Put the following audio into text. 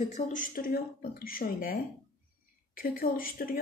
Kök oluşturuyor. Bakın şöyle kök oluşturuyor.